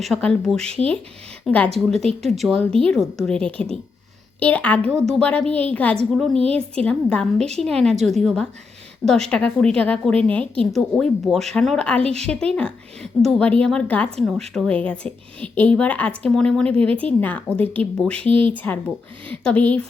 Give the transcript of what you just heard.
সকাল বসিয়ে গাছগুলোতে একটু জল দিয়ে রোদ্দুরে রেখে দিই। এর আগেও দুবার আমি এই গাছগুলো নিয়ে এসেছিলাম, দাম বেশি নেয় না যদিও বা, 10 টাকা 20 টাকা করে নেয়, কিন্তু ওই বসানোর আলিস্যেতেই না দুবারই আমার গাছ নষ্ট হয়ে গেছে। এইবার আজকে মনে মনে ভেবেছি না, ওদেরকে বসিয়েই ছাড়বো। তবে এই